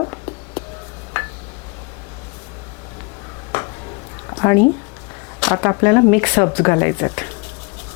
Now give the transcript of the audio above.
आणि आता आपल्याला मिक्स हर्ब्स घालायचे आहेत.